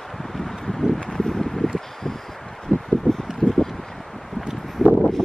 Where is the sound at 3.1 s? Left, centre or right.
Centre.